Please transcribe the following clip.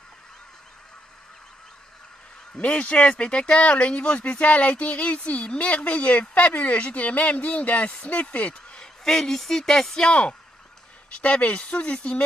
Mes chers spectateurs, le niveau spécial a été réussi, merveilleux, fabuleux, je dirais même digne d'un Sniffit. Félicitations! Je t'avais sous-estimé.